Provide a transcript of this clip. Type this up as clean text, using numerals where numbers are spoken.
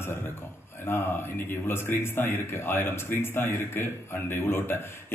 Sir இருக்கும். ஏன்னா இன்னைக்கு இவ்வளோ ஸ்க்ரீன்ஸ் தான் இருக்குது, 1000 ஸ்க்ரீன்ஸ் தான் இருக்குது. அண்ட் இவ்வளோ.